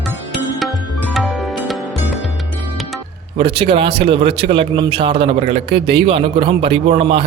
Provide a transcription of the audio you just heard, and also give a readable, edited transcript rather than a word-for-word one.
விருச்சிக ராசி அல்லது விருச்சிக லக்னம் சார்ந்த நபர்களுக்கு தெய்வ அனுகிரகம் பரிபூர்ணமாக.